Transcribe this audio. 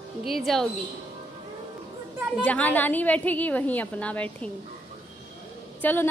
गिर जाओगी। जहाँ नानी बैठेगी वहीं अपना बैठेंगी। चलो।